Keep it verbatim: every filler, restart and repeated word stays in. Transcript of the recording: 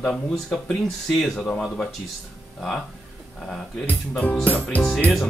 Da música Princesa do Amado Batista, tá? Aquele ritmo da música Princesa.